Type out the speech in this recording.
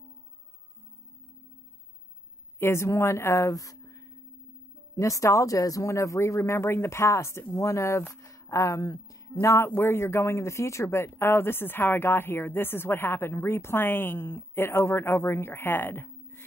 Is one of nostalgia, is one of re-remembering the past, one of not where you're going in the future, but, oh, this is how I got here. This is what happened. Replaying it over and over in your head.